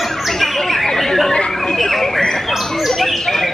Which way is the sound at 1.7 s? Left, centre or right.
Centre.